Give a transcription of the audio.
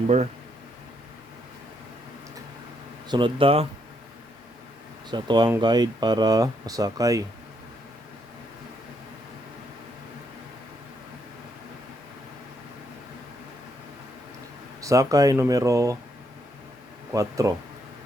Number. Sunod ta sa atoang guide para pasakay. Sakay numero 4.